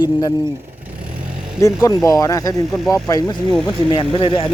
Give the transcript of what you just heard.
ดินนั่น ดินก้นบ่อนะ ถ้าดินก้นบ่อไปมันสิอยู่ มันสิแน่นไปเลยเด้ อัน